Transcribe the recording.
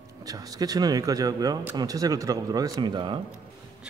자, 스케치는 여기까지 하고요. 한번 채색을 들어가 보도록 하겠습니다.